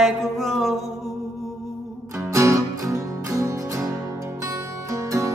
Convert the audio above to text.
A rose.